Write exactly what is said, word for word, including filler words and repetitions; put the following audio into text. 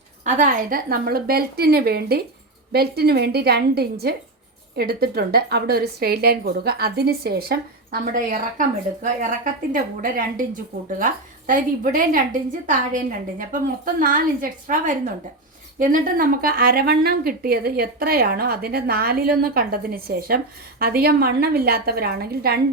അതായത് നമ്മൾ ബെൽറ്റിന് വേണ്ടി ബെൽറ്റിന് വേണ്ടി രണ്ട് ഇഞ്ച് എടുത്തിട്ടുണ്ട്. അവിടെ ഒരു സ്ട്രെയിറ്റ് ലൈൻ കൊടുക്കുക. അതിനുശേഷം നമ്മുടെ ഇറക്കം എടുക്കുക. ഇറക്കത്തിന്റെ കൂടെ രണ്ട് ഇഞ്ച് കൂട്ടുക. അതായത് ഇവിടെയും രണ്ട് ഇഞ്ച്, താഴെയും രണ്ട് ഇഞ്ച്, അപ്പം മൊത്തം നാലിഞ്ച് എക്സ്ട്രാ വരുന്നുണ്ട്. എന്നിട്ട് നമുക്ക് അരവണ്ണം കിട്ടിയത് എത്രയാണോ അതിന്റെ നാലിലൊന്ന് കണ്ടതിന് ശേഷം അധികം വണ്ണമില്ലാത്തവരാണെങ്കിൽ രണ്ട്.